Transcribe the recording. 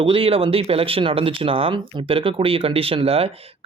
தொகுதியில் வந்து இப்போ எலெக்ஷன் நடந்துச்சுன்னா, இப்போ இருக்கக்கூடிய கண்டிஷனில்.